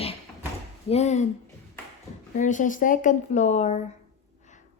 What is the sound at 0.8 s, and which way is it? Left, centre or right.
Speech, left.